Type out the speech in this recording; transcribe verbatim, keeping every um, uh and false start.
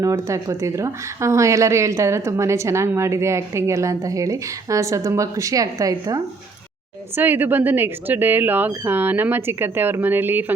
ನೋಡ್ತಾ ಕೂತಿದ್ರು. ಎಲ್ಲರೂ ಹೇಳ್ತಾಯಿದ್ರು ತುಂಬಾ ಚೆನ್ನಾಗಿ ಮಾಡಿದೆ ಆ್ಯಕ್ಟಿಂಗ್ ಎಲ್ಲ ಅಂತ ಹೇಳಿ. ಸೊ ತುಂಬ ಖುಷಿ ಆಗ್ತಾಯಿತ್ತು. ಸೊ ಇದು ಬಂದು next day vlog. ನಮ್ಮ ಚಿಕ್ಕತ್ತೆ ಅವ್ರ ಮನೇಲಿ.